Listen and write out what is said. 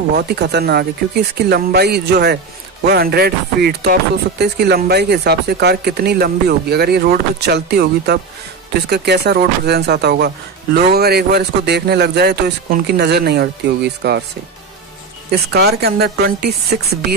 बहुत ही खतरनाक है, क्योंकि इसकी लंबाई जो है वह 100 फीट। तो आप सोच सकते हैं इसकी लंबाई के हिसाब से कार कितनी लंबी होगी। अगर ये रोड पर चलती होगी तब तो इसका कैसा रोड प्रेजेंस आता होगा। लोग अगर एक बार इसको देखने लग जाए तो उनकी नज़र नहीं हटती होगी इस कार से। इस कार के अंदर 26 B।